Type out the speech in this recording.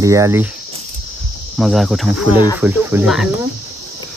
हरियाली मजाको ठाउँ, फुलै फुल फुलेको।